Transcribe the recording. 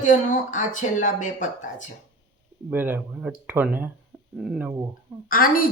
અગત્યનું આ છેલ્લા બે પત્તા છે. બરાબર, અઠ્ઠો ને નવો. આની.